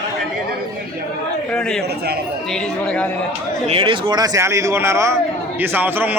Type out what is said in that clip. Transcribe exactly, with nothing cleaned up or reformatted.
Ladies కూడా కాదు. Ladies కూడా చాలా ఇదిగా ఉన్నారు ఈ సంవత్సరం.